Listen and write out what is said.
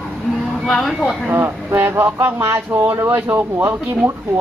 ว่ามันโผล่ทาง เออแม่พอกล้องมาโชว์เลยว่าโชว์หัวเมื่อกี้มุดหัว